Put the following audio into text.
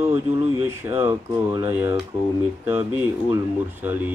Rajulun yas'a qala ya qaumi ittabi'ul mursalin.